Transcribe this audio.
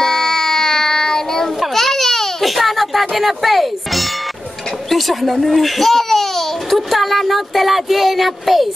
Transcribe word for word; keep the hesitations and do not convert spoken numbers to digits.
Tutta la notte la tiene appesa. Tutta la notte la tiene appesa.